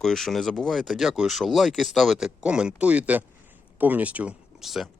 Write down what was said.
Дякую, що не забуваєте. Дякую, що лайки ставите, коментуєте. Повністю все.